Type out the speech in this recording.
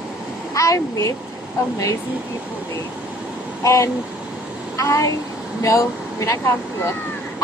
I met amazing people there, and I know when I come to work,